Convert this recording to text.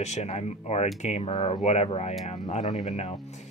Or a gamer or whatever I am. I don't even know.